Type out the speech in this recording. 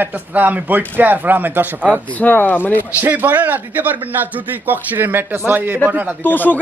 ম্যাট্রেসটা আমি বইটা আর আমি দর্শক আচ্ছা, মানে সেই বর্ডারটা দিতে পারবেন না যদি ককশিটের ম্যাট্রেস হয়, এই বর্ডারটা দিতে।